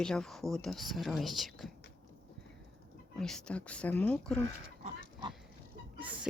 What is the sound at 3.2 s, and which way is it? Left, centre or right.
Speech, centre.